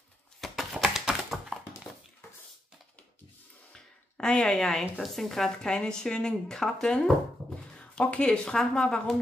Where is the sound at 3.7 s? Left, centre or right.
Centre.